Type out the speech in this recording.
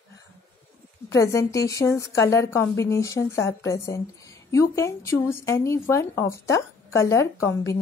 presentations, color combinations are present. You can choose any one of the color combinations.